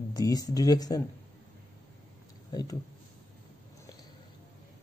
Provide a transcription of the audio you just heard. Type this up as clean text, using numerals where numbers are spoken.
This direction I2.